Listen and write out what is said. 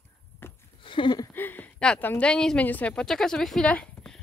A tam Denis będzie sobie poczekał sobie chwilę.